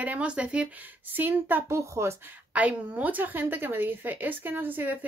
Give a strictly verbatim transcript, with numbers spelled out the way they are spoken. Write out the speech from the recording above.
Queremos decir sin tapujos. Hay mucha gente que me dice, es que no sé si decir